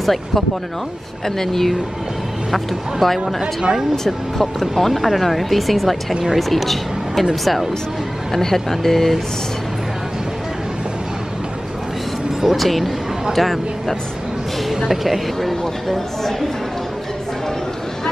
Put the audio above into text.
Like pop on and off, and then you have to buy one at a time to pop them on. I don't know. These things are like 10 euros each in themselves, and the headband is 14. Damn, that's okay. I really want this.